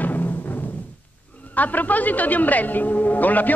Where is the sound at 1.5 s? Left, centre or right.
Left.